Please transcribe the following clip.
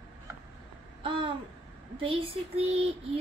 Basically, you